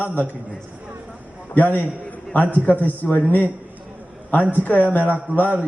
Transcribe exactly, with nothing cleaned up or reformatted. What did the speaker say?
Da kıymetli. Yani Antika Festivali'ni antikaya meraklılar.